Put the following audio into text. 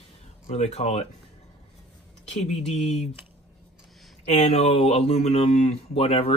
What do they call it? KBD Anno aluminum whatever.